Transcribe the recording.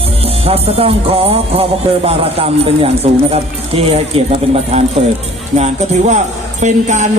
ครับก็ต้องขอขอบพระคุณบางระกำเป็นอย่างสูงนะครับ ที่ให้เกียรติมาเป็นประธานเปิดงานก็ถือว่าเป็นการ